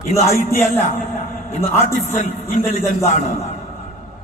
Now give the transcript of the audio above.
ഇന്ന് IT അല്ല, ഇന്ന് ആർട്ടിഫിഷ്യൽ ഇന്റലിജൻസ് ആണ്.